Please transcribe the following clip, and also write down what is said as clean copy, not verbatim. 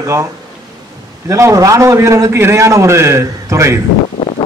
இருக்கும். இதெல்லாம் ஒரு இராணுவ வீரனுக்கு இணையான ஒரு துறை இது.